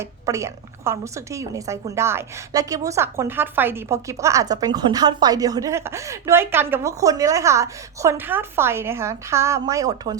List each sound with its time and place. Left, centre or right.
0.0 s a woman's voice: centre